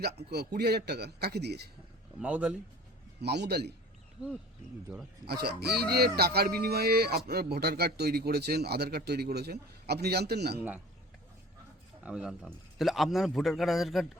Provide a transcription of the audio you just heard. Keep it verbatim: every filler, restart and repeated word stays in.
কুড়ি হাজার টাকা কাকে দিয়েছে? মাউদ আলী। মাহমুদ আলী। আচ্ছা, এই যে টাকার বিনিময়ে আপনার ভোটার কার্ড তৈরি করেছেন, আধার কার্ড তৈরি করেছেন, আপনি জানতেন না? না, আমি জানতাম না। তাহলে আপনার ভোটার কার্ড, আধার কার্ড।